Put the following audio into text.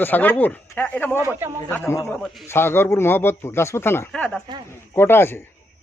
সাগরপুর? হ্যাঁ, এটা মহব্বত। সাগরপুর মহব্বতপুর, দাসপুর থানা। হ্যাঁ, দাস। কটা আছে?